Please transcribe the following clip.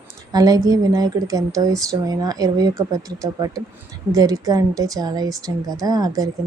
అలాగే వినాయకుడికి ఎంతో ఇష్టమైన 21 పత్రితో పాటు గరిక అంటే చాలా ఇష్టం కదా, ఆ గరికను.